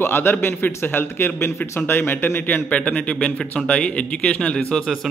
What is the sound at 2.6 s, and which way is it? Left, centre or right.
A man's voice, left.